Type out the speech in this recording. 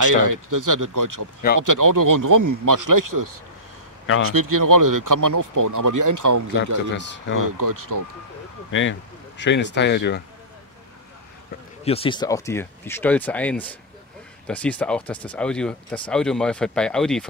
Highlight, das ist ja das Goldstaub. Ja. Ob das Auto rundherum mal schlecht ist, spielt keine Rolle, das kann man aufbauen. Aber die Eintragungen sind ja eben das, ja. Goldstaub. Nee, schönes Teil, du. Hier siehst du auch die stolze 1. Da siehst du auch, dass das Auto mal bei Audi.